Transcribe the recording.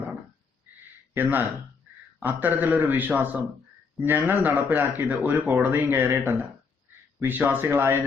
എന്നാൽ അത്തരത്തിലൊരു വിശ്വാസം ഞങ്ങൾ നടപ്പിലാക്കിയത് ഒരു കോടതിയും കയറിയിട്ടല്ല. വിശ്വാസികളായ.